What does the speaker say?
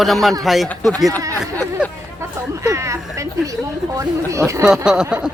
น้ำมันไพลพูดผิด ผสมอาบเป็นสิริมงคลพี่